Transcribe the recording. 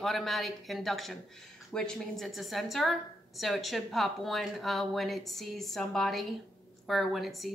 Automatic induction, which means it's a sensor. So it should pop on when it sees somebody or when it sees